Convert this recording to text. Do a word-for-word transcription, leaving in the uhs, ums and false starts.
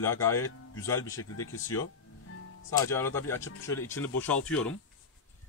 Gayet güzel bir şekilde kesiyor. Sadece arada bir açıp şöyle içini boşaltıyorum.